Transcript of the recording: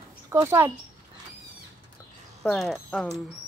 Go outside. But.